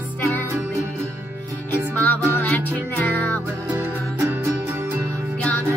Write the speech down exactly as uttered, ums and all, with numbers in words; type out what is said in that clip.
Stan Lee. It's Marvel Action Hour. Gonna